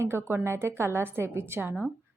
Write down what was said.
ఇంకా కొన్ని అయితే కలర్స్ వేయించాను.